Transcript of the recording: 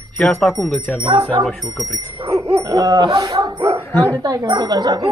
Și asta cum de ți-a venit să ai luat și o căpriță? Am detalii că tot așa.